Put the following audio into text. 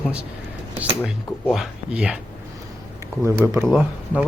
Ось легенько. О, є. Коли виперло на.